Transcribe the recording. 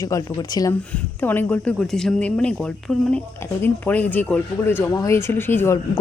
গল্প করছিলাম, তো অনেক গল্পই করছিলাম, মানে গল্প মানে এতদিন পরে যে গল্পগুলো জমা হয়েছিল সেই।